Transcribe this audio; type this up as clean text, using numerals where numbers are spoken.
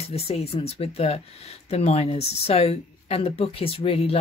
The seasons with the miners. So, and the book is really